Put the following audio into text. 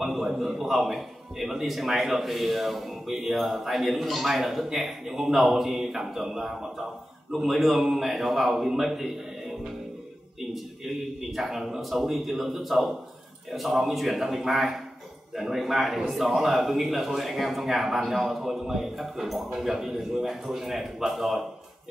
Tuổi của cô Hồng ấy thì vẫn đi xe máy được, thì bị tai biến may là rất nhẹ. Nhưng hôm đầu thì cảm tưởng là bọn cháu lúc mới đưa mẹ cháu vào Vinmec thì tình trạng là nó xấu đi, tiên lượng rất xấu. Thế sau đó mới chuyển sang Bạch Mai. Chuyển sang Bạch Mai thì lúc đó là cứ nghĩ là thôi anh em trong nhà bàn nhau là thôi chúng mày cắt cử bỏ công việc đi để nuôi mẹ thôi, cái này thực vật rồi.